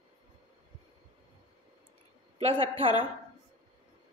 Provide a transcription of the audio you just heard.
Plus 18।